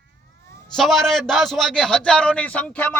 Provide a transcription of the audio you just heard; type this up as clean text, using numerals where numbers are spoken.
સવારે 10 વાગે હજારોની સંખ્યામાં.